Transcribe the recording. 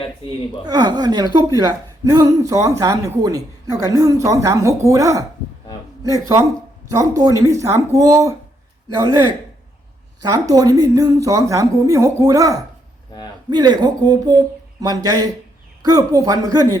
84นี่บ่ เออเออนี่ละซุปนี่ละ1 2 3นี่คู่นี่แล้วก็1 2 3 6คู่นะ ครับ เลขสองตัวนี่มีสามคู่แล้วเลขสามตัวนี่มี1 2 3คู่มีหกคู่นะ ครับ มีเลขหกคู่ปุ๊บมั่นใจ คือผู้ฝันเมื่อคืนนี่